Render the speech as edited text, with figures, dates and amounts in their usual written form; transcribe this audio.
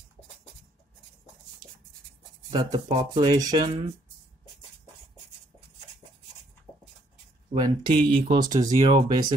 that the population when t equals to 0 basically